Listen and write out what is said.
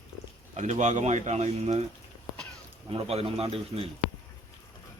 അതിന്റെ ഭാഗമായിട്ടാണ് ഇന്ന് നമ്മുടെ 11-ാം ഡിവിഷനിൽ.